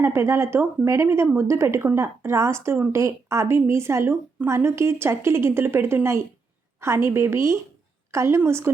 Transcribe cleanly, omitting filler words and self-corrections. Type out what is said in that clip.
తన పెదాలతో మెడ మీద ముద్దు పెట్టకుండా రాస్తూ ఉంటే అభి మీసాలు మనుకి చక్కిలి గింతలు పెడుతున్నాయి. హనీ బేబీ కళ్ళు మూసుకుని.